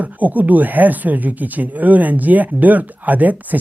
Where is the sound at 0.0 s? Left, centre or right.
Right.